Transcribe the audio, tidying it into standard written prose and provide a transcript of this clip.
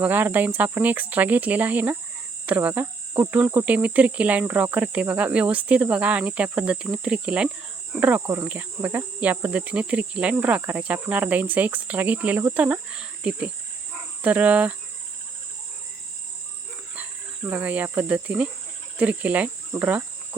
बघा, अर्धा इंच आपण एक्स्ट्रा घेतलेला आहे ना, तर बघा कुठून कुठे मी तिरकी लाईन ड्रॉ करते. बघा, व्यवस्थित बघा आणि त्या पद्धतीने तिरकी लाईन ड्रॉ करून घ्या. बघा, या पद्धतीने तिरकी लाईन ड्रॉ करायची. आपण अर्धा इंच एक्स्ट्रा घेतलेलं होतं ना तिथे. तर बघा, या पद्धतीने तिरकी लाईन ड्रॉ.